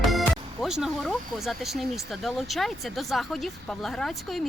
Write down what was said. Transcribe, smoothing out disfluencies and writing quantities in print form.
Кожного року затишне місто долучається до заходів Павлоградської.